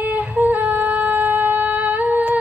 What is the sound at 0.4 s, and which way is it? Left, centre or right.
Humming, right.